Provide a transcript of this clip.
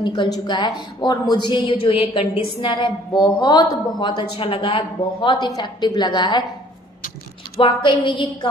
निकल चुका है। और मुझे ये जो ये कंडीशनर है बहुत बहुत अच्छा लगा है, बहुत इफेक्टिव लगा है। वाकई में ये।